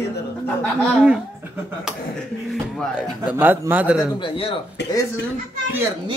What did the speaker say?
Más cumpleañero. Es un tiernito.